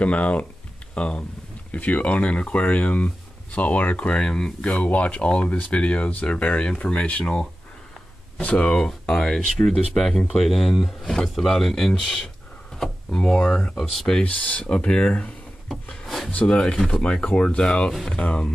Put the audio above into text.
Them out. If you own an aquarium, saltwater aquarium, go watch all of his videos. They're very informational. So I screwed this backing plate in with about an inch or more of space up here so that I can put my cords out.